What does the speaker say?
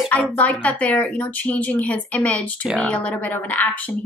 I like that they're, you know, changing his image to be a little bit of an action